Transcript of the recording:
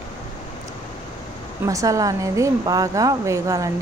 మసాలా అనేది బాగా వేగాలండి.